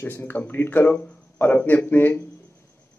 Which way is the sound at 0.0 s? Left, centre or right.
Left.